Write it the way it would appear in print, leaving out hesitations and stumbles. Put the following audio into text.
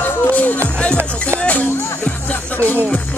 C'est bon.